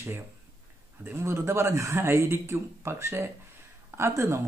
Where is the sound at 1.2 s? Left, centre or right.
Right.